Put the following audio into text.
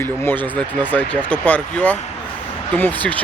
Можна знайти на сайті автопарк.ua. Тому всіх.